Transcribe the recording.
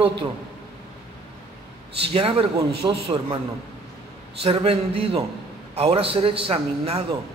Otro. Si ya era vergonzoso, hermano, ser vendido, ahora ser examinado.